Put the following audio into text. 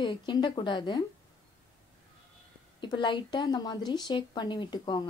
கிண்டக்கூடாது. இப்போ லைட்டாக இந்த மாதிரி ஷேக் பண்ணி விட்டுக்கோங்க.